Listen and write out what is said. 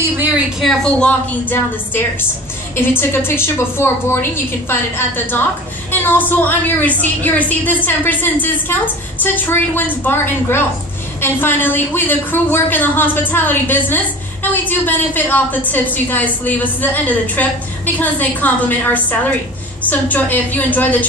Be very careful walking down the stairs. If you took a picture before boarding, you can find it at the dock. And also on your receipt, you receive this 10% discount to Tradewinds Bar and Grill. And finally, we the crew work in the hospitality business, and we do benefit off the tips you guys leave us at the end of the trip because they complement our salary. So if you enjoyed the